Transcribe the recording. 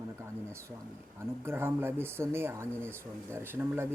మనకు ఆంజనేయ స్వామి అనుగ్రహం లభిస్తుంది, ఆంజనేయ స్వామి దర్శనం లభిస్తుంది.